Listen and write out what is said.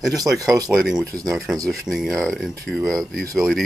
And just like house lighting, which is now transitioning into the use of LED.